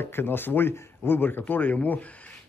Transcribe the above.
На свой выбор, который ему.